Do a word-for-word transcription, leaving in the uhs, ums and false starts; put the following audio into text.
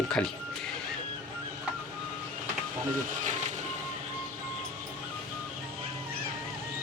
खाली.